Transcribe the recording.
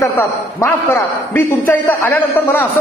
करतात. माफ करा, मी तुमच्या इथं आल्यानंतर मला असं.